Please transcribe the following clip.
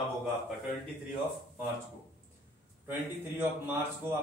होगा आपका 23 of March को, 23 ऑफ मार्च को।